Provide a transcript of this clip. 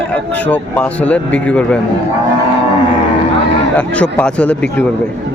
105 হলে বিক্রি করবেন, 105 হলে বিক্রি করবে।